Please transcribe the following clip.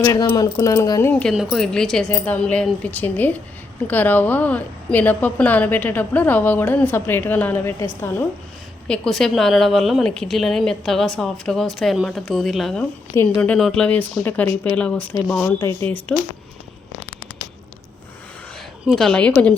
పెడదాం అనుకున్నాను కానీ ఇంకెందుకో ఇడ్లీ చేసేద్దాంలే అనిపించింది. ఇంకా రవ్వ మినపప్పు నానబెట్టేటప్పుడు రవ్వ కూడా నేను సపరేట్గా నానబెట్టేస్తాను. ఎక్కువసేపు నానడం వల్ల మనకి ఇడ్లీలు అనేవి మెత్తగా సాఫ్ట్గా వస్తాయి అన్నమాట. దూదిలాగా తింటుంటే నోట్లో వేసుకుంటే కరిగిపోయేలాగా వస్తాయి, బాగుంటాయి టేస్ట్. ఇంకా అలాగే కొంచెం.